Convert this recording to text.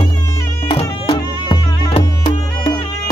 (no speech)